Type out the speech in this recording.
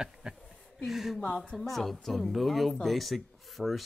You can do mouth to mouth. So know your basic first.